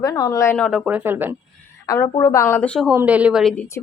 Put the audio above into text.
অনলাইনে অর্ডার করে ফেলবেন। আমরা পুরো বাংলাদেশে হোম ডেলিভারি দিচ্ছি।